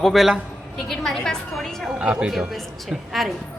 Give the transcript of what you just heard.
આપો પેલા. ટિકિટ મારી પાસે થોડી છે. ઓકે. આપી દો. ઓકે, છે, આ રહી.